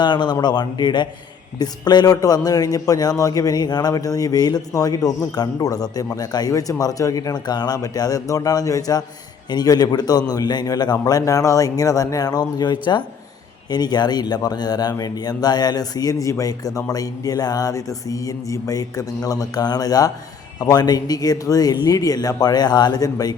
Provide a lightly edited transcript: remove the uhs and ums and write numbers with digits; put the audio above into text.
ഇതാണ് നമ്മുടെ വണ്ടിയുടെ ഡിസ്പ്ലേയിലോട്ട് വന്നു കഴിഞ്ഞപ്പോൾ ഞാൻ നോക്കിയപ്പോൾ എനിക്ക് കാണാൻ പറ്റുന്നത് ഈ വെയിലത്ത് നോക്കിയിട്ട് ഒന്നും കണ്ടുകൂടാ. സത്യം പറഞ്ഞാൽ കൈവച്ച് മറച്ച് നോക്കിയിട്ടാണ് കാണാൻ പറ്റുക. അത് എന്തുകൊണ്ടാണെന്ന് ചോദിച്ചാൽ എനിക്ക് വലിയ പിടുത്തമൊന്നുമില്ല. ഇനി വല്ല കംപ്ലൈന്റ് ആണോ അതോ ഇങ്ങനെ തന്നെയാണോ എന്ന് ചോദിച്ചാൽ എനിക്കറിയില്ല പറഞ്ഞു തരാൻ വേണ്ടി. എന്തായാലും CNG bike, നമ്മുടെ ഇന്ത്യയിലെ ആദ്യത്തെ CNG bike നിങ്ങളൊന്ന് കാണുക. അപ്പോൾ അതിന്റെ ഇൻഡിക്കേറ്റർ LED അല്ല, പഴയ ഹാലജൻ ബൈക്ക്.